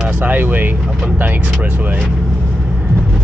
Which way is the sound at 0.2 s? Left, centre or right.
Right.